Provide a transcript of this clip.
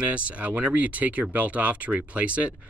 This, whenever you take your belt off to replace it,